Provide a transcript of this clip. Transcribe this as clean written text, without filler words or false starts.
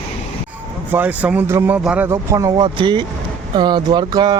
ભાઈ, સમુદ્રમાં ભારે તોફાન હોવાથી દ્વારકા.